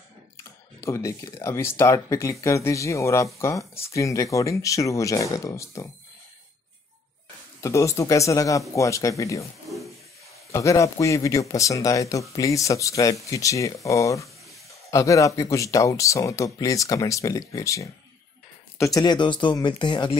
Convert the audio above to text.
तो अभी देखिए, अभी स्टार्ट पे क्लिक कर दीजिए और आपका स्क्रीन रिकॉर्डिंग शुरू हो जाएगा दोस्तों। तो दोस्तों कैसा लगा आपको आज का वीडियो? अगर आपको ये वीडियो पसंद आए तो प्लीज़ सब्सक्राइब कीजिए और अगर आपके कुछ डाउट्स हों तो प्लीज़ कमेंट्स में लिख भेजिए। तो चलिए दोस्तों, मिलते हैं अगली।